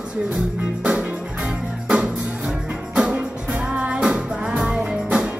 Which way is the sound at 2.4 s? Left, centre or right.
Centre.